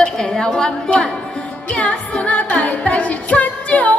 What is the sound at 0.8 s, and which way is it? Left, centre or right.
Music, left.